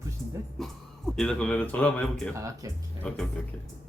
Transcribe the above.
푸신데? 일단 그러면 전화 한번 해볼게요. 아, 오케이 오케이. 오케이.